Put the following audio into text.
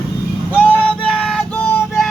Go back, go back.